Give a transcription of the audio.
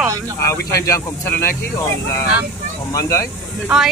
We came down from Taranaki on Monday. Oh,